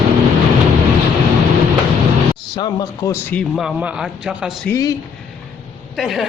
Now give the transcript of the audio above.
Sama ko si Mama at saka si